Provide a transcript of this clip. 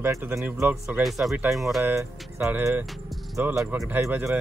Back to the new blog. So guys, अभी time हो रहा है 2:30, लगभग 2:30 बज रहे।